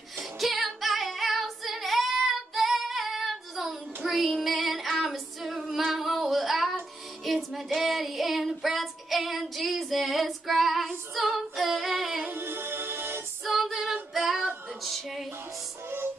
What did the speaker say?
Can't buy a house in heaven. There's only three men I must serve my whole life. It's my daddy and Nebraska and Jesus Christ. Something about the chase.